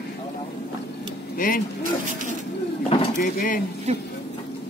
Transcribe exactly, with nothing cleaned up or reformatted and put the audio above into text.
Ben. Gede Ben.